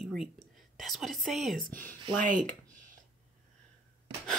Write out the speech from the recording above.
You reap. That's what it says. Like,